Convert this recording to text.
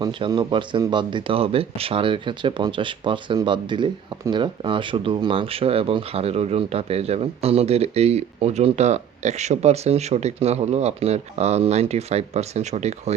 55% বাদ দিতে হবে। ষাঁড়ের ক্ষেত্রে 50% বাদ দিলে আপনারা শুধু মাংস এবং হাড়ের ওজনটা পেয়ে যাবেন। আমাদের এই ওজনটা 100% সঠিক না হলেও আপনার 95% সঠিক হয়ে।